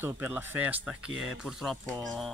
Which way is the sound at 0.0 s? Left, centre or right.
Centre.